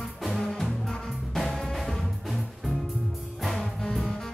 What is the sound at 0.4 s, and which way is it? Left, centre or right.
Music, centre.